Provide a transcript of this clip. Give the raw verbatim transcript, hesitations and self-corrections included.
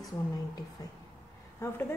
one ninety-five. After that.